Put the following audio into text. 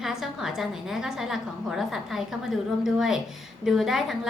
ช่องของอาจารย์หน่อยแน่ก็ใช้หลักของโหราศาสตร์ไทยเข้ามาดูร่วมด้วย ดูได้ทั้ง